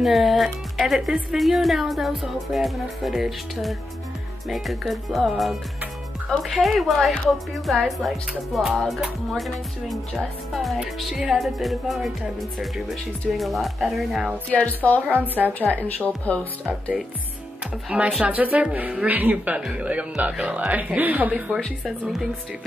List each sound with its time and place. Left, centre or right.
0.0 s speech: centre
14.5 s speech: left
15.0 s a woman's voice: right
15.7 s speech: left
17.8 s speech: right